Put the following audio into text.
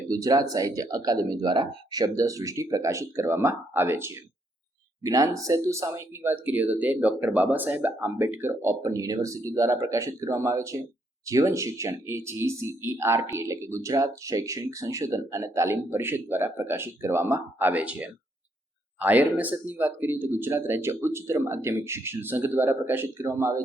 ગુજરાત સાહિત્ય અકાદમી દ્વારા શબ્દ સૃષ્ટિ પ્રકાશિત કરવામાં આવે છે. જ્ઞાન સેતુ સામયિકની વાત કરીએ તો તે doctor Baba Saheb Ambedkar open university દ્વારા પ્રકાશિત કરવામાં આવે છે. જીવન શિક્ષણ એ જીસીઈઆરટી એટલે કે ગુજરાત શૈક્ષણિક સંશોધન અને તાલીમ પરિષદ દ્વારા પ્રકાશિત કરવામાં આવે છે. હાયર મેસેજની વાત કરીએ તો ગુજરાત રાજ્ય ઉચ્ચતર માધ્યમિક શિક્ષણ સંઘ દ્વારા પ્રકાશિત કરવામાં આવે.